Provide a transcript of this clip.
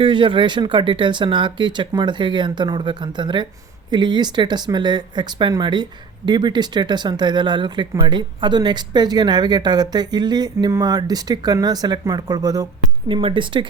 Individual ration card ಡೀಟೇಲ್ಸನ್ನು ಹಾಕಿ check ಮಾಡೋದು ಹೇಗೆ ಅಂತ ನೋಡಬೇಕಂತಂದರೆ, ಇಲ್ಲಿ ಈ ಸ್ಟೇಟಸ್ ಮೇಲೆ ಎಕ್ಸ್ಪ್ಯಾಂಡ್ ಮಾಡಿ, DBT status ಅಂತ ಇದೆಯಲ್ಲ, ಅಲ್ಲಿ ಕ್ಲಿಕ್ ಮಾಡಿ. ಅದು ನೆಕ್ಸ್ಟ್ ಪೇಜ್ಗೆ ನ್ಯಾವಿಗೇಟ್ ಆಗುತ್ತೆ. ಇಲ್ಲಿ ನಿಮ್ಮ ಡಿಸ್ಟಿಕ್ಕನ್ನು ಸೆಲೆಕ್ಟ್ ಮಾಡ್ಕೊಳ್ಬೋದು. ನಿಮ್ಮ ಡಿಸ್ಟಿಕ್.